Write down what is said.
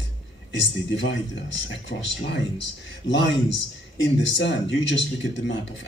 is they divided us across lines, lines in the sand. You just look at the map of